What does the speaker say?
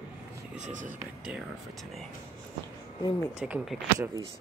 I guess this is right there for today. I'm gonna be taking pictures of these.